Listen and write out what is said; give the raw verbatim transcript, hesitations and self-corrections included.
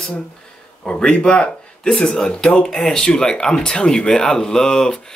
Or Reebok. This is a dope ass shoe. Like, I'm telling you, man, I love